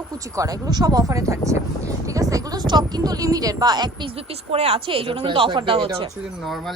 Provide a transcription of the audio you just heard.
কুচি করা, এগুলো সব অফারে থাকছে, ঠিক আছে? এগুলো স্টক কিন্তু লিমিটেড বা এক পিস দুই পিস করে আছে, এই জন্য কিন্তু অফার দেওয়া হচ্ছে। এটা হচ্ছে যে নর্মাল।